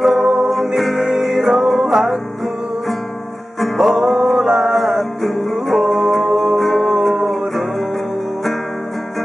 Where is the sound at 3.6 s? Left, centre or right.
Centre.